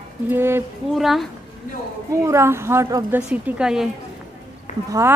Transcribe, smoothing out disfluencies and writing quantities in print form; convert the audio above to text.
ये पूरा पूरा heart of the city का ये भाग।